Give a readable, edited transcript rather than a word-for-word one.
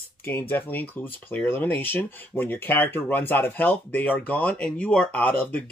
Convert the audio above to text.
Game definitely includes player elimination. When your character runs out of health, they are gone and you are out of the